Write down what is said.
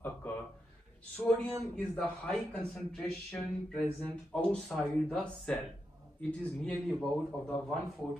Occur. Sodium is the high concentration present outside the cell. It is nearly about of the 1/4.